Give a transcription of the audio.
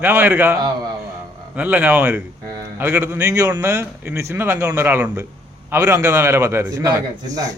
ஞாபகம் இருக்கா? ஆமா ஆமா ஆமா. நல்ல ஞாபகம் இருக்கு. அதுக்கடுத்து நீங்கள் ஒன்று, இன்னும் சின்ன தங்கம் ஒன்று ஒரு ஆள் உண்டு. அவரும் அங்கே தான் வேலை பார்த்தாரு. சின்ன சின்னாங்க.